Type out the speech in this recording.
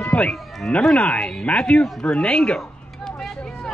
Plate, number 9, Matthew Vernengo.